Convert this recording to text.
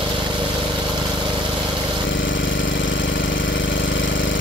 (no speech)